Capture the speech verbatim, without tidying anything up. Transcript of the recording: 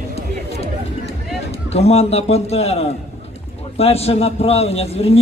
Команда «Пантера». Перше направлення. Зверніть.